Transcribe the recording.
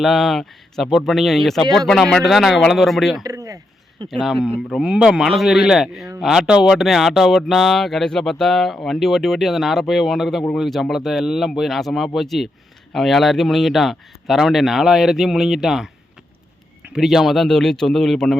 எல்லாம் சப்போர்ட் பண்ணீங்க. நீங்கள் சப்போர்ட் பண்ணால் மட்டும்தான் நாங்கள் வளர்ந்து வர முடியும். ஏன்னா ரொம்ப மனசு தெரியல. ஆட்டோ ஓட்டுனேன், ஆட்டோ ஓட்டினா கடைசியில் பார்த்தா வண்டி ஓட்டி ஓட்டி அந்த நாரப்பைய ஓனருக்கு தான் கொடுக்கணும் சம்பளத்தை எல்லாம் போய் நாசமாக போச்சு. அவன் 7000த்தையும் முழுங்கிட்டான், தர வேண்டிய 4000த்தையும் முழுங்கிட்டான். பிடிக்காம தான் இந்த தொழில் சொந்த தொழில் பண்ண.